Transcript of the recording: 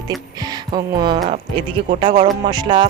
এদিকে গোটা গরম মশলা।